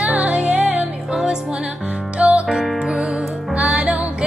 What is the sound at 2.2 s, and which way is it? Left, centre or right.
Music, right.